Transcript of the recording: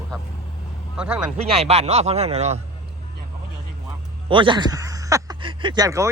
ครับ ฟังทางนั้นคือใหญ่บ้านเนาะฟังทางนั้นเนาะ อย่างเขาไม่เยอะที่หัว โอ้ย ย่านเขา